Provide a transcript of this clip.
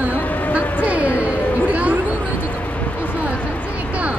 단체. 우리 골고루 해주죠. 좋아요. 단체니까.